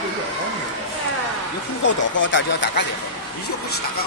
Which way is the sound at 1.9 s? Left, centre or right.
Left.